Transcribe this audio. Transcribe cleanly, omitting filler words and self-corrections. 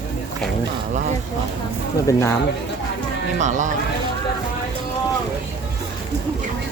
ของ หมาล่าขาย มันเป็นน้ำ มีหมาล่า